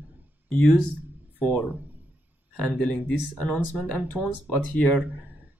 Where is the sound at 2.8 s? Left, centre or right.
Left.